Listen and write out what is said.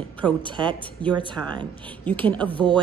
Protect your time. You can avoid.